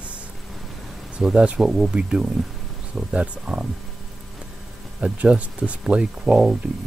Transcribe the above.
So that's what we'll be doing. So that's on. Adjust display quality.